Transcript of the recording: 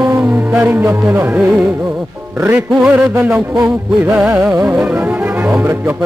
Con cariño se los digo, recuérdenlo con cuidado. Hombre que.